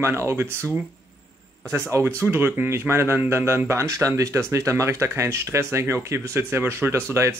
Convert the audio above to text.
Mal ein Auge zu. Was heißt Auge zudrücken? Ich meine, dann beanstande ich das nicht, dann mache ich da keinen Stress. Dann denke ich mir, okay, bist du jetzt selber schuld, dass du da jetzt